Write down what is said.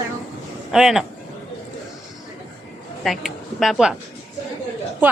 വേണം. Thank you. പോവാം. പോവാം.